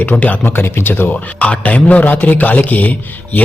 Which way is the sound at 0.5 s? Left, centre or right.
Left.